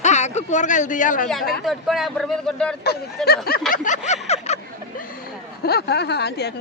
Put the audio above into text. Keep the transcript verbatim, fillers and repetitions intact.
అక్క కూరగాయలు తీయాలంట. ఎండకి తట్టుకొని ఆ బుర్ర మీద గుడ్డ ఆడుకొని కూర్చున్నాం. అంటే.